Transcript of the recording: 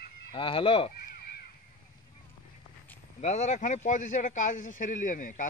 হ্যাঁ হ্যালো দাদা, খানিক পর একটা কাজ এসে সেরে লি আমি কাজ।